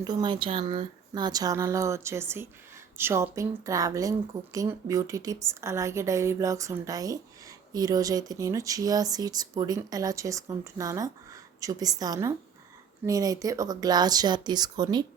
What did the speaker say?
To my channel. నా ఛానల్లో వచ్చేసి shopping, travelling, cooking, beauty tips అలాగే డైలీ బ్లాగ్స్ ఉంటాయి. ఈరోజైతే నేను chia seeds pudding ఎలా చేసుకుంటున్నానో చూపిస్తాను. నేనైతే ఒక గ్లాస్ జార్ తీసుకొని.